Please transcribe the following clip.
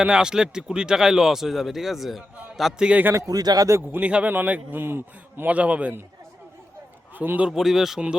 এখানে আসলে 20 টাকায় লস হয়ে যাবে, ঠিক আছে? তার থেকে এখানে 20 টাকা দিয়ে ঘুগনি খাবেন, অনেক মজা পাবেন। সুন্দর পরিবেশ, সুন্দর।